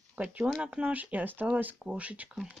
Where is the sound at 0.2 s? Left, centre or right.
Right.